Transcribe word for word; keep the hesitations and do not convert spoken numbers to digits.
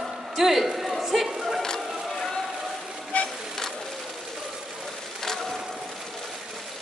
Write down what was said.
둘, 셋.